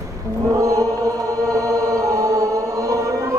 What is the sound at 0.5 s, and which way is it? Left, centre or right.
Choir, right.